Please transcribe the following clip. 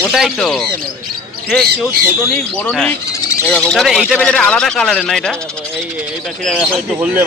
ওটাই তো, সে কেউ ছোট নিক বড় নিক। দাদা এইটা বেশ আলাদা কালারের না এটা? এই পাখিটা দেখো একটু হলদে।